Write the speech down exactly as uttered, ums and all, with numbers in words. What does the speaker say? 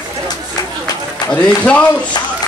Og det er Claus.